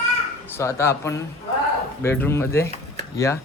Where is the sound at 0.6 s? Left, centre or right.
Centre.